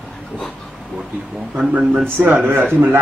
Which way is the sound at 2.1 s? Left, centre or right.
Right.